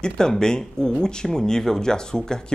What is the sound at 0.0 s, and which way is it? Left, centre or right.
Speech, centre.